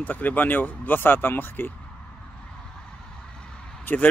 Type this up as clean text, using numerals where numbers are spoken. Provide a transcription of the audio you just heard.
تقریبا یو 2 ساعته مخکې چې زه.